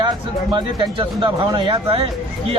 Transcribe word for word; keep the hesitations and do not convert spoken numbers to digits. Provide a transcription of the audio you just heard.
यामध्ये त्यांच्यासुद्धा भावना याच आहे की.